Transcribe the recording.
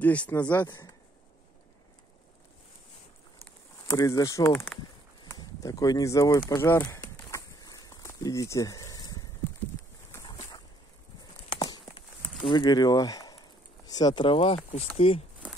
10 назад произошел такой низовой пожар. Видите, выгорела вся трава, кусты.